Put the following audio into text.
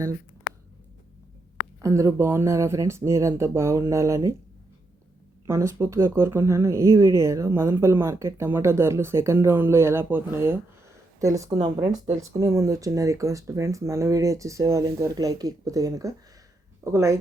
అందరూ బాగున్నారా ఫ్రెండ్స్? మీరంతా బాగుండాలని మనస్ఫూర్తిగా కోరుకుంటున్నాను. ఈ వీడియోలో మదనపల్లి మార్కెట్ టమాటా ధరలు సెకండ్ రౌండ్లో ఎలా పోతున్నాయో తెలుసుకుందాం ఫ్రెండ్స్. తెలుసుకునే ముందు చిన్న రిక్వెస్ట్ ఫ్రెండ్స్, మన వీడియో చూసే వాళ్ళు ఇంతవరకు లైక్ ఇవ్వకపోతే కనుక ఒక లైక్.